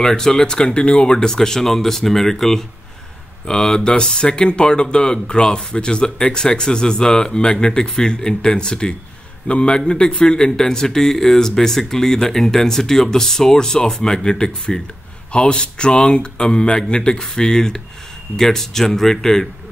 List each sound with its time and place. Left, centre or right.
0.0 s speech: centre